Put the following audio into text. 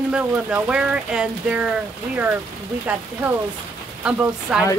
In the middle of nowhere, and we got hills on both sides.